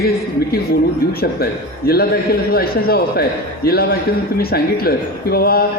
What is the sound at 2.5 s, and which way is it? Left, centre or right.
Speech, left.